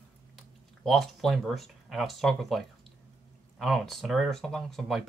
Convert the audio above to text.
Lost Flame Burst. I got stuck with, like, I don't know, Incinerate or something? Some, like,